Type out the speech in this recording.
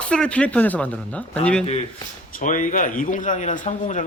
박스를 필리핀에서 만들었나? 아니면 저희가 2공장이랑 3공장.